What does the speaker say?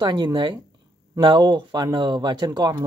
Ta nhìn thấy NO và N và chân com.